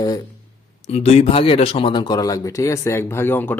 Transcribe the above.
দুই ভাগে এটা সমাধান করা লাগবে, ঠিক আছে? এক ভাগে অঙ্কটা।